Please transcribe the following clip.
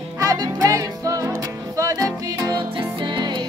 I've been praying for the people to say.